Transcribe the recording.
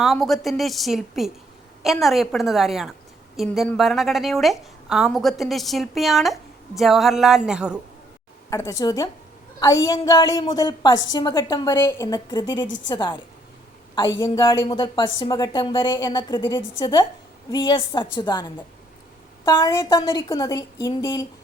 ആമുഖത്തിന്റെ ശില്പി എന്നറിയപ്പെടുന്നത് ആരെയാണ്? ഇന്ത്യൻ ഭരണഘടനയുടെ ആമുഖത്തിന്റെ ശില്പിയാണ് ജവഹർലാൽ നെഹ്റു. അടുത്ത ചോദ്യം, അയ്യങ്കാളി മുതൽ പശ്ചിമഘട്ടം വരെ എന്ന കൃതി രചിച്ചതാര്? അയ്യങ്കാളി മുതൽ പശ്ചിമഘട്ടം വരെ എന്ന കൃതി രചിച്ചത് VS Achuthanandan. താഴെ തന്നിരിക്കുന്നതിൽ ഇന്ത്യയിൽ